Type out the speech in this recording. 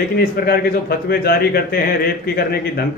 लेकिन इस प्रकार के जो फतवे जारी करते हैं, रेप की करने की धमकी।